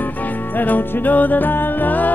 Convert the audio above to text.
And don't you know that I love